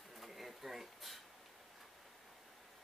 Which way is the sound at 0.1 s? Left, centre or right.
Centre.